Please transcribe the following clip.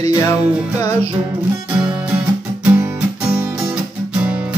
Я ухожу.